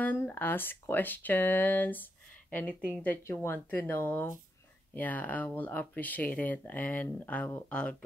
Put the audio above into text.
Ask questions, anything that you want to know. Yeah, I will appreciate it, and I'll